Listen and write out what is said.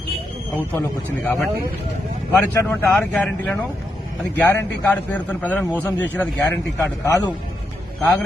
ప్రభుత్వంలోకి వచ్చింది కాబట్టి వారు ఇచ్చినటువంటి 6 గ్యారంటీలను అది గ్యారంటీ కార్డు పేరుతో ప్రజలను మోసం చేసి అది గ్యారంటీ కార్డు కాదు. కాంగ్రెస్.